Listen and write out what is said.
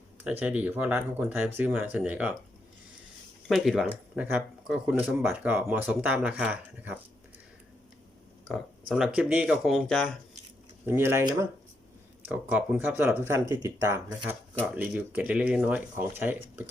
ได้ใช้ดีอยู่เพราะร้านของคนไทยซื้อมาส่วนใหญ่ก็ ไม่ผิดหวังนะครับ ก็คุณสมบัติก็เหมาะสมตามราคานะครับ ก็สำหรับคลิปนี้ก็คงจะ ไม่มีอะไรแล้วมั้ง ก็ขอบคุณครับสำหรับทุกท่านที่ติดตามนะครับ ก็รีวิวเกร็ดเล็กๆน้อยๆของใช้ประจ